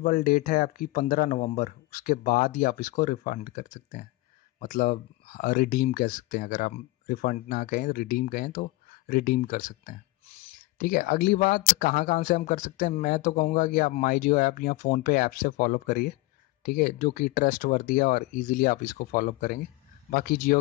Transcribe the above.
Date है आपकी 15 नवंबर, उसके बाद ही आप इसको रिफंड कर सकते हैं, मतलब रिडीम कह सकते हैं। अगर आप रिफंड ना कहें, रिडीम कहें तो रिडीम कर सकते हैं। ठीक है, अगली बात कहाँ कहाँ से हम कर सकते हैं, मैं तो कहूँगा कि आप माई जियो ऐप या फ़ोनपे ऐप से फॉलोअप करिए। ठीक है, जो कि ट्रस्ट वर्दी है और ईजिली आप इसको फॉलोअप करेंगे। बाकी जियो।